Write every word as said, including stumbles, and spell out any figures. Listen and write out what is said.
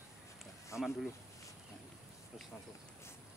Ya, aman dulu. Nah, terus langsung.